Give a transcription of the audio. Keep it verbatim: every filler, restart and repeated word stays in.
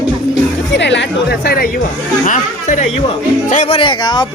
คือที่ได้หลายตัวแต่ใส่ได้อยู่อ่ะ ฮะ ใส่ได้อยู่อ่ะ ใช่บ่ได้ก็เอา